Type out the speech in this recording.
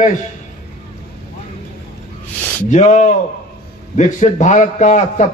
जो विकसित भारत का।